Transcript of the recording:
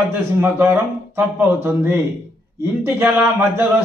మధ్య సింహద్వారం తప్పు అవుతుంది. ఇంటికి ఎలా మధ్యలో